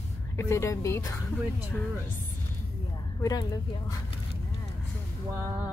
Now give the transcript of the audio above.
If they don't beep. We're tourists. Yeah. We don't live here. Wow.